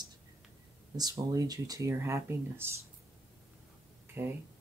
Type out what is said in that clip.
This will lead you to your happiness. Okay?